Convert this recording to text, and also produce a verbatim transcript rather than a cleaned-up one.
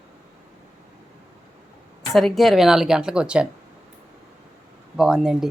సరిగ్గా ఇరవై నాలుగు గంటలకు వచ్చాను. బాగుందండి.